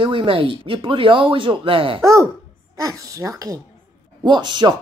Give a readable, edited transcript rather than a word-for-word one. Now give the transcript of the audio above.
Doing, mate? You're bloody always up there. Oh, that's shocking. What's shocking?